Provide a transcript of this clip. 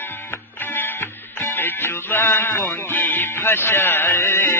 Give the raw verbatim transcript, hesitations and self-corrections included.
Chulan kongi phashare.